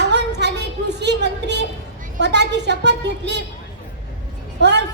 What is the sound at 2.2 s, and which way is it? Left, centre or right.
A woman's voice, right.